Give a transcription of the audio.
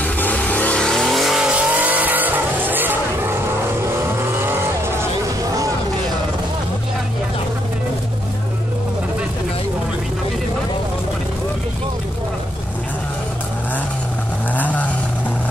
(no speech)